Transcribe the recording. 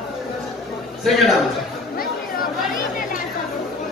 Sige lang.